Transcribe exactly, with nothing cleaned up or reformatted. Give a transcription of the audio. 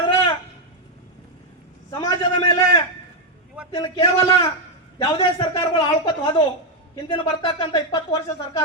ಆದ್ರೆ ಸಮಾಜದ ಮೇಲೆ ಇವತ್ತಿನ ಕೇವಲ ಯಾವುದೇ ಸರ್ಕಾರಗಳು ಆಳ್ಕೊತ ಹೋದವು. ಹಿಂದಿನ ಬರ್ತಕ್ಕಂಥ ಇಪ್ಪತ್ತು ವರ್ಷ ಸರ್ಕಾರ.